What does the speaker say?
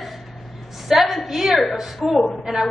Seventh year of school, and I